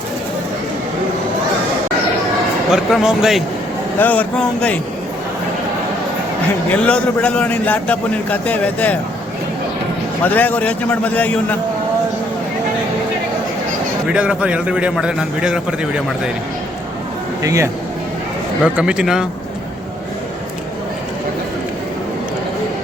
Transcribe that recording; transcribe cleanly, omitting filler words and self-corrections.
Work from home guy, work from home guy. ಎಲ್ಲೋದ್ರೂ ಬಿಡಲ್ವ ನಿನ್ನ laptop, ನಿನ್ನ ಕತೆ ವ್ಯತೆ. ಮದುವೆ ಆಗೋರು ಯೋಚನೆ ಮಾಡಿ ಮದುವೆ ಆಗಿ ಇವನ್ನ. ವಿಡಿಯೋಗ್ರಾಫರ್ ಎಲ್ಲರೂ ವಿಡಿಯೋ ಮಾಡಿದ್ರೆ ನಾನು ವಿಡಿಯೋಗ್ರಾಫರ್ದೇ ವಿಡಿಯೋ ಮಾಡ್ತಾಯಿದ್ದೀನಿ. ಹೆಂಗೆ ಇವಾಗ ಕಮ್ಮಿ ತಿನ್ನ.